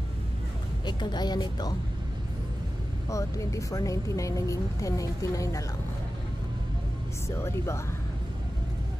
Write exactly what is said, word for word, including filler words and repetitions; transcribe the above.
Eh, kagaya nito. Oh, twenty-four ninety-nine, naging ten ninety-nine na lang. So, di ba?